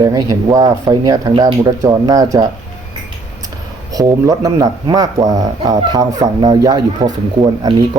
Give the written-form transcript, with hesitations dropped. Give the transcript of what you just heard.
ดงให้เห็นว่าไฟต์เนี้ยทางด้านมูรัตจรน่าจะ โหมลดน้ำหนักมากกว่าทางฝั่งนายะอยู่พอสมควร อันนี้ก็